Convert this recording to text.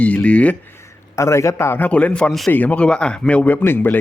หรือ อะไรก็ตามถ้าคุณเล่น front 4กันก็คือว่าอ่ะเมล wave 1ไปเลย